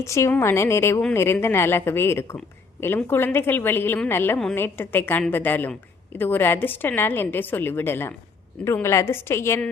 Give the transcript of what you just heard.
மகிழ்ச்சியும் மன நிறைவும் நிறைந்த நாளாகவே இருக்கும். மேலும் குழந்தைகள் வழியிலும் நல்ல முன்னேற்றத்தை காண்பதாலும் இது ஒரு அதிர்ஷ்ட நாள் என்றே சொல்லிவிடலாம். இன்று உங்கள் அதிர்ஷ்ட எண்.